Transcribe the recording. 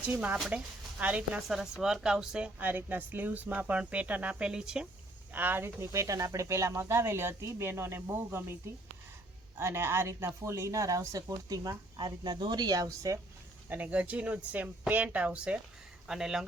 જીમાં આપણે આ રીતના સરસ વર્ક આવશે. આ રીતના સ્લીવ્સમાં પણ પેટર્ન આપેલી છે. આ રીતની પેટર્ન આપણે પહેલાં મગાવેલી હતી, બહેનોને બહુ ગમી હતી. અને આ રીતના ફૂલ ઇનર આવશે કુર્તીમાં, આ રીતના દોરી આવશે અને ગજીનું જ સેમ પેન્ટ આવશે અને લંગ.